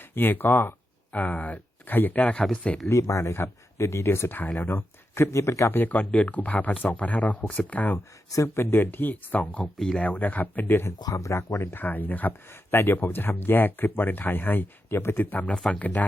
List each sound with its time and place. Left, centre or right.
0.1 s speech: left; by 2.9 s centre
2.9 s speech: left
5.9 s speech: centre
7.9 s speech: left
9.7 s speech: centre
10.0 s speech: left
11.0 s speech: left
11.6 s speech: left
15.5 s speech: centre
15.8 s speech: left